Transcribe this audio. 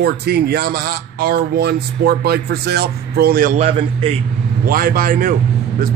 14 Yamaha R1 sport bike for sale for only $11,800. Why buy new? This